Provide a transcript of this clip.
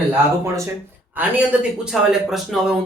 લાભ પણ છે. આની અંદરથી પૂછાવેલ એક પ્રશ્ન હવે હું.